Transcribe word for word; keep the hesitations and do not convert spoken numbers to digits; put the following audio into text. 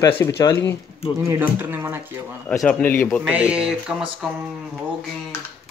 पैसे बचा लिए? नहीं, डॉक्टर ने मना किया हुआ। अच्छा, अपने लिए बोतल। मैं ये कम से कम हो गए।